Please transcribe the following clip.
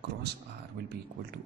Cross R will be equal to